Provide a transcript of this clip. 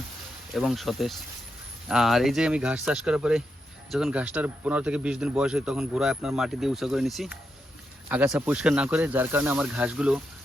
এবং সতেজ। আর এই যে আমি ঘাস চাষ করার পরে যখন ঘাসটার 15 থেকে 20 দিন বয়স হয় তখন গোড়ায় আপনার মাটি দিয়ে উঁচা করে নিছি, আগাছা পরিষ্কার না করে, যার কারণে আমার ঘাসগুলো।